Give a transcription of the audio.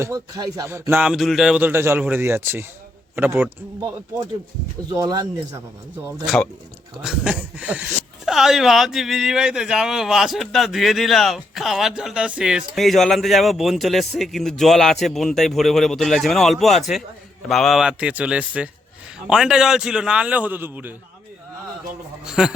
খাইস আবার। না, আমি 2 লিটারের বোতলটা জল ভরে দিয়ে যাচ্ছি, ওটা পুরো। পটে জল আনলে যা বাবা, জল। আমি ভাবছি পিসি বাড়িতে যাবো, বাসনটা ধুয়ে দিলাম, খাবার জলটা শেষ। এই জল আনতে যাবো, বোন চলে এসছে, কিন্তু জল আছে, বোনটাই ভরে ভরে বোতল লাগছে, মানে অল্প আছে। বাবা বার থেকে চলে এসছে, অনেকটা জল ছিল, না আনলেও হতো দুপুরে।